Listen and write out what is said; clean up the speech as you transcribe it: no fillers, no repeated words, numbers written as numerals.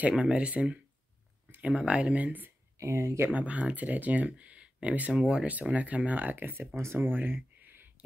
Take my medicine and my vitamins and get my behind to that gym. Maybe some water so when I come out, I can sip on some water.